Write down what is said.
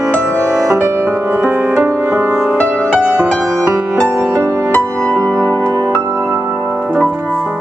(no speech)